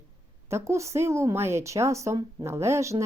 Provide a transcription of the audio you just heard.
Таку силу має часом належне.